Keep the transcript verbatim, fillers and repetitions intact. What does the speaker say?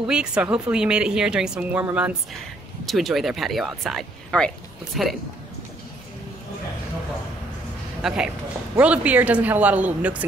Weeks, so hopefully you made it here during some warmer months to enjoy their patio outside. All right, let's head in. Okay, World of Beer doesn't have a lot of little nooks and